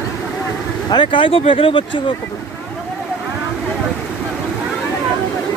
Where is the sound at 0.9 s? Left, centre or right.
Left.